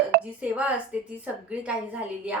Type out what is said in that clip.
जी सेवा असते ती सगळी काही झालेली.